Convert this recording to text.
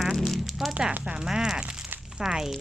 ก็จะสามารถใส่